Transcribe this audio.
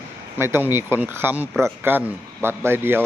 ไม่ต้องมีคนค้ำประกันบัตรใบเดียว